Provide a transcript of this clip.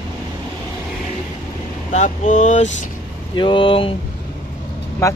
Tapos yung